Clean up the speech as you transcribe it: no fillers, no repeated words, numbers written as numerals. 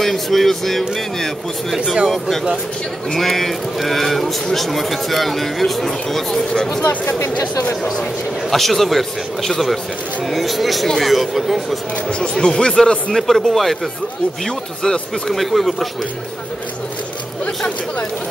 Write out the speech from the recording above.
Свое заявление после того, как мы услышим официальную версию руководства фракции. Будь ласка, тимчасове посвідчення. А що за версія? А що за версія? Мы услышим ее, а потом посмотрим. Ну ви зараз не перебуваєте у БЮТ, за списком якої ви пройшли. Олександр Миколайович.